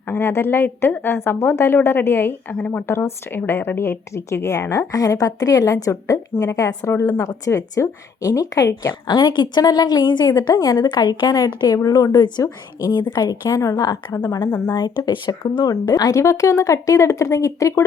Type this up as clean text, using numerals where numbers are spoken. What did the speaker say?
അങ്ങനെ അതെല്ലാം ഇട്ട് സംഭവം എന്തായാലും ഇവിടെ റെഡിയായി. അങ്ങനെ മുട്ട റോസ്റ്റ് ഇവിടെ റെഡി ആയിട്ടിരിക്കുകയാണ്. അങ്ങനെ പത്തിരിയെല്ലാം ചുട്ട് ഇങ്ങനെ കാസറോളിൽ നിറച്ച് വെച്ചു. ഇനി കഴിക്കാം. അങ്ങനെ കിച്ചണെല്ലാം ക്ലീൻ ചെയ്തിട്ട് ഞാനിത് കഴിക്കാനായിട്ട് ടേബിളിൽ കൊണ്ട് വെച്ചു. ഇനി ഇത് കഴിക്കാനുള്ള ആക്രാന്തമാണ്. നന്നായിട്ട് വിശക്കുന്നുമുണ്ട്. അരിവൊക്കെ ഒന്ന് കട്ട് ചെയ്തെടുത്തിരുന്നെങ്കിൽ ഇത്തിരി കൂടെ.